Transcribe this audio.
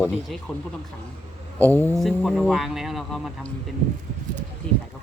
ปกติใช้คนผู้ต้องขัง โอ้ ซึ่งปลดระวางแล้วเราก็มาทำเป็น ที่ขายข้าว